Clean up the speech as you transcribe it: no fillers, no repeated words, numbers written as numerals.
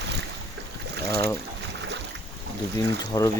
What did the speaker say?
দুদিন ঝড়।